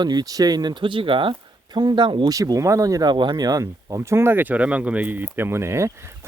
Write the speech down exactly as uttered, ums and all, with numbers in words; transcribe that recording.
위치에 있는 토지가 평당 오십오만 원이라고 하면 엄청나게 저렴한 금액이기 때문에.